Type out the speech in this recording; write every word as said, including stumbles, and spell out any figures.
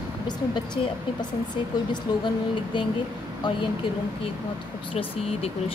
अब इसमें बच्चे अपनी पसंद से कोई भी स्लोगन लिख देंगे और ये इनके रूम की एक बहुत खूबसूरत सी डेकोरेशन।